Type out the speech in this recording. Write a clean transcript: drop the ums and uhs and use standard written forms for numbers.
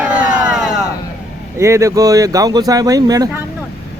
ये देखो, ये गांव कौन सा है भाई? मेड़।